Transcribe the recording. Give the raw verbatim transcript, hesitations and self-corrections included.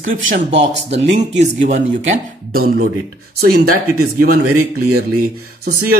Description box, the link is given, you can download it. So in that it is given very clearly. So C L.